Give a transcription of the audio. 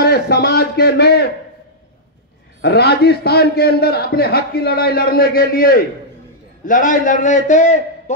समाज के लोग राजस्थान के अंदर अपने हक की लड़ाई लड़ने के लिए लड़ाई लड़ रहे थे, तो।